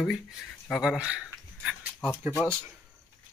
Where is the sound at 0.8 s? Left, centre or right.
Centre.